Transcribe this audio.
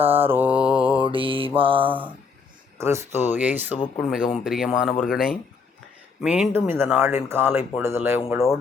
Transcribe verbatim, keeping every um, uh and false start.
ஓடி வா. கிறிஸ்து இயேசுவுக்குள் மிகவும் பிரியமானவர்களே, மீண்டும் இந்த நாளின் காலை பொழுதில் உங்களோடு.